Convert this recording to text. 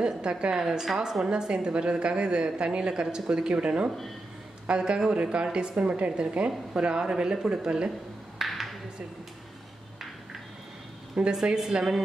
Sauce ஒன்றா சேர்ந்து வர்றதுக்காக இது தண்ணியில் கரைச்சி கொதிக்க விடணும். அதுக்காக ஒரு 1/4 டீஸ்பூன் மட்டும் எடுத்திருக்கேன். ஒரு 6 வெள்ளைப்பூடு பல், இந்த சைஸ் லெமன்.